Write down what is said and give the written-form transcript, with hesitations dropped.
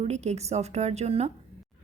Cake soft হওয়ার জন্য।